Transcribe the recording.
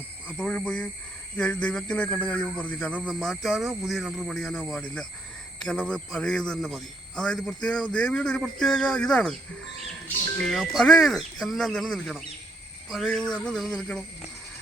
അപ്പോഴും പോയി ദൈവത്തിനെ കണ്ടു കഴിയുമ്പോൾ പറഞ്ഞു, കിണർ മാറ്റാനോ പുതിയ കിണർ പണിയാനോ പാടില്ല, കിണർ പഴയത് തന്നെ മതി. അതായത് പ്രത്യേക ദേവിയുടെ ഒരു പ്രത്യേക ഇതാണ്, പഴയത് എല്ലാം നിലനിൽക്കണം, പഴയത് തന്നെ നിലനിൽക്കണം.